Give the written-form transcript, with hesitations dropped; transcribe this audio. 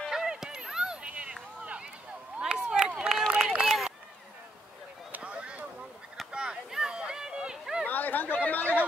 Nice work, Blue. Way to be in. Come on, Alejandro. Come on, Alejandro.